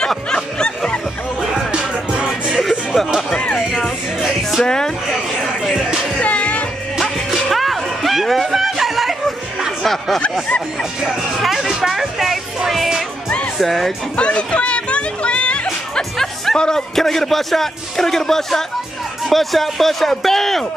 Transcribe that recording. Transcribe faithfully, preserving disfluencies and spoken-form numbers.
Sand? Sand. Oh, yeah. Happy birthday, twin. Thank you. Booty twin, booty twin. Hold up, can I get a butt shot? Can I get a butt shot? Butt shot, butt shot, bam!